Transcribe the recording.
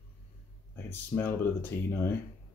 I can smell a bit of the tea now.